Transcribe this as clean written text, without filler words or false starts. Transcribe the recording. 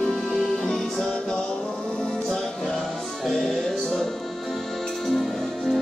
Ist ein ganz ein kleines Beisel.